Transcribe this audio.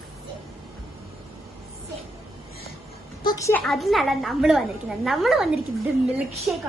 പക്ഷെ അതിനല്ല നമ്മൾ വന്നിരിക്കുന്നത്. നമ്മൾ വന്നിരിക്കുന്നത് മിൽക്ക് ഷേക്ക്.